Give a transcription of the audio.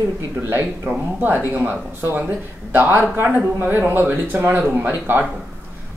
To light ரொம்ப அதிகமாக இருக்கும். ஸோ வந்து டார்க்கான ரூமாவே ரொம்ப வெளிச்சமான ரூம் மாதிரி காட்டும்.